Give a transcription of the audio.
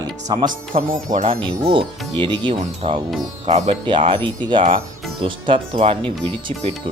సమస్తము కూడా నీవు ఎరిగి ఉంటావు. కాబట్టి ఆ రీతిగా దుష్టత్వాన్ని విడిచిపెట్టు.